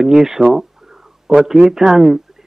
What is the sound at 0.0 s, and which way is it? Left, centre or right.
Speech, centre.